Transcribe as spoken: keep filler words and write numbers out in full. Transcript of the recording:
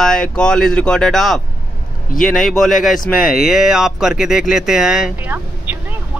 है call is recorded of, ये नहीं बोलेगा इसमें, ये ऑफ करके देख लेते हैं।